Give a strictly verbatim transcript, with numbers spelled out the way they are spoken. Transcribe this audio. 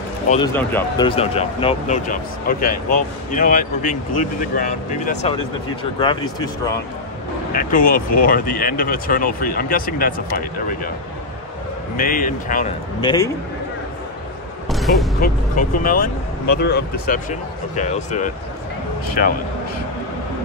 Oh, there's no jump. There's no jump. Nope, no jumps. Okay, well, you know what? We're being glued to the ground. Maybe that's how it is in the future. Gravity's too strong. Echo of War, the end of Eternal Free. I'm guessing that's a fight. There we go. May encounter. May? Co- Co- Cocomelon? Mother of Deception? Okay, let's do it. Challenge.